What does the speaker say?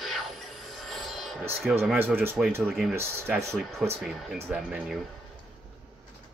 The skills, I might as well just wait until the game just actually puts me into that menu.